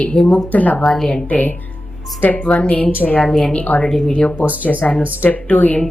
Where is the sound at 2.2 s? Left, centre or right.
Left.